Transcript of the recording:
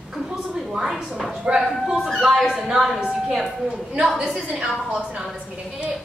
Compulsively lying so much. We're at Compulsive Liars Anonymous. You can't fool me. No, this is an Alcoholics Anonymous meeting.